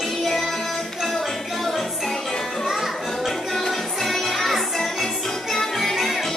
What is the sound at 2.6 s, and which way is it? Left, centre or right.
Music, centre.